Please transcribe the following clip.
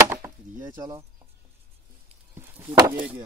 फिर ये चला, फिर ये गया।